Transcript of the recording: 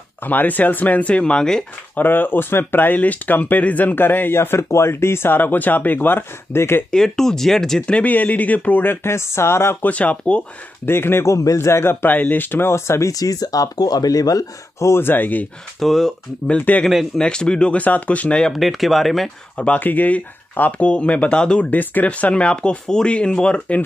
हमारे सेल्समैन से मांगे और उसमें price list comparison करें या फिर क्वालिटी सारा कुछ आप एक बार देखें। A to Z जितने भी LED के प्रोडक्ट हैं सारा कुछ आपको देखने को मिल जाएगा प्राइस लिस्ट में और सभी चीज़ आपको अवेलेबल हो जाएगी। तो मिलते हैं नेक्स्ट वीडियो के साथ कुछ नए अपडेट के बारे में। और बाकी के आपको मैं बता दूं, डिस्क्रिप्शन में आपको पूरी।